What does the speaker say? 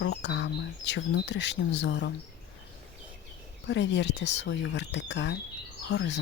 Руками чи внутрішнім зором. Перевірте свою вертикаль, горизонталь.